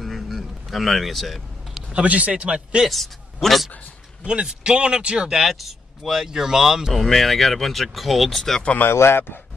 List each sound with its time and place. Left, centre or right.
0.0 s a sound: centre
1.7 s a sound: centre
2.0 s a man's voice: right
2.9 s a man's voice: centre
4.2 s speech: right
5.4 s speech: centre
7.1 s speech: centre
9.0 s a man's voice: left